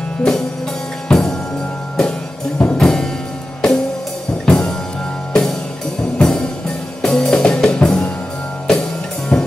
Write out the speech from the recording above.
(no speech)